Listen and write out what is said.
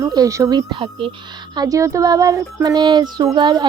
এইসবই থাকে। আর যেহেতু বাবার মানে সুগার।